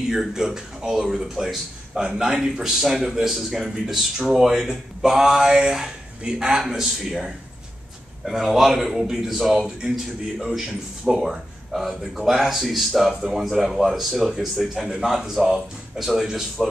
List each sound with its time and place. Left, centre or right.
0.1 s a man's voice: centre
11.1 s a man's voice: centre